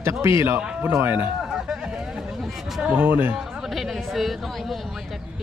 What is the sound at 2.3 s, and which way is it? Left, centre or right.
Chatter, centre.